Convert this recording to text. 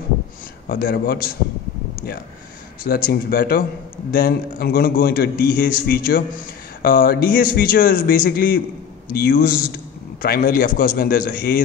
Or thereabouts. Yeah, so that seems better. Then I'm going to go into a dehaze feature. Dehaze feature is basically used primarily, of course, when there's a haze.